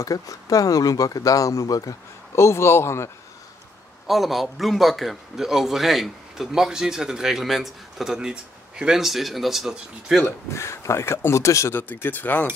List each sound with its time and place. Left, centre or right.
0.0 s speech: left
2.3 s speech: left
4.1 s a man's voice: centre
10.5 s speech: left
11.7 s speech: left